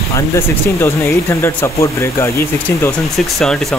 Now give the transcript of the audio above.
அந்த 16,800 support break ஆகி 16,677.